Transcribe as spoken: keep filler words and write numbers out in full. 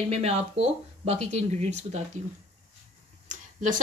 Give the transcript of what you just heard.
में मैं आपको बाकी के इंग्रेडिएंट्स बताती हूँ। लहसुन।